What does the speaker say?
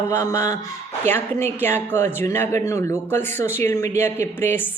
આવવામાં ક્યાંક ને ક્યાંક જુનાગઢનું local social media કે પ્રેસ.